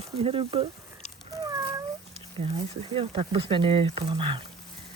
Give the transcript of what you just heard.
Грибы. Чекай, Софія, так бы сьме не поламали.